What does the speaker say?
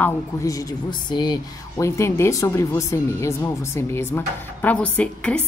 Ou corrigir de você, ou entender sobre você mesmo ou você mesma, para você crescer.